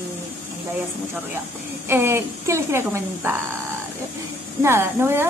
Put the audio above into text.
Y ahí hace mucho ruido. ¿Qué les quería comentar? Nada, novedades.